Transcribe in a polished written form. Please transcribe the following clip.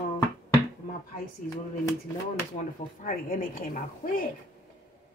For my Pisces, what do they need to know on this wonderful Friday? And they came out quick.